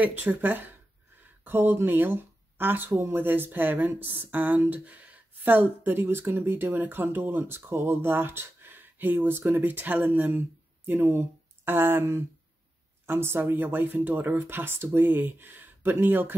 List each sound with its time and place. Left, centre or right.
0.0 s speech: right